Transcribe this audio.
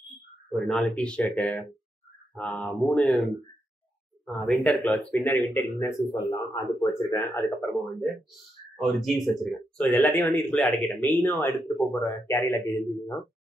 ஒரு 4 T-shirt, 3 winter clothes, winter இன்னர்ஸ்ன்னு சொல்லலாம், அதுக்கு வச்சுருக்கேன். அதுக்கப்புறமா வந்து ஒரு ஜீன்ஸ் வச்சுருக்கேன். ஸோ இது எல்லாத்தையும் வந்து இதுக்குள்ளே அடக்கிட்டேன். மெயினாக எடுத்துகிட்டு போக போகிற கேரி லக்கேஜ் வந்து இதுதான்.